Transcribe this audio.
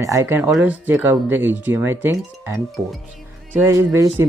I can always check out the HDMI things and ports. So it is very simple.